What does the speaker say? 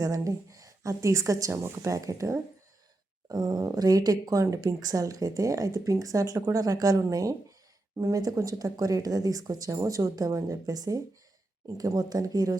కదండి, అది తీసుకొచ్చాము ఒక ప్యాకెట్. రేట్ ఎక్కువ అండి పింక్ సాల్ట్కి అయితే. అయితే పింక్ సాల్ట్లో కూడా రకాలు ఉన్నాయి. మేమైతే కొంచెం తక్కువ రేటుగా తీసుకొచ్చాము చూద్దామని చెప్పేసి. ఇంకా మొత్తానికి ఈరోజు.